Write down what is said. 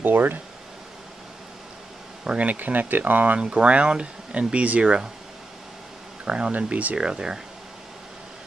Board. We're going to connect it on ground and B0. Ground and B0 there.